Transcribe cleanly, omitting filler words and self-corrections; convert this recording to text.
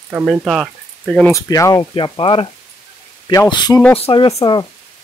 Também tá pegando uns piau, piapara. Piauçu não saiu essa.